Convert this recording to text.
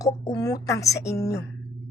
Ako umutang sa inyo.